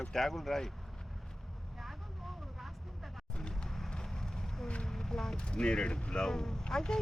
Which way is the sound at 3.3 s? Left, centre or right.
Left.